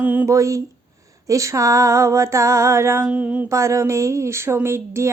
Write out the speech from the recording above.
বৈ ঈশাবতারং পরমেশমিড্যং।